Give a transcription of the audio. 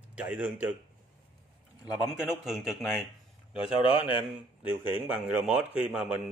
Chạy thường trực là bấm cái nút thường trực này, rồi sau đó anh em điều khiển bằng remote. Khi mà mình.